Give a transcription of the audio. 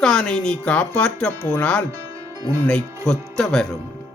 கானை நீ காப்பாற்றப் போனால் உன்னை கொத்த வரும்.